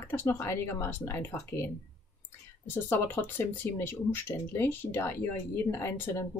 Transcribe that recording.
Das noch einigermaßen einfach gehen. Es ist aber trotzdem ziemlich umständlich, da ihr jeden einzelnen